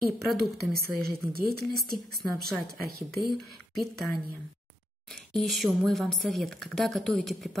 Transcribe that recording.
И продуктами своей жизнедеятельности снабжать орхидею питанием. И еще мой вам совет, когда готовите препарат,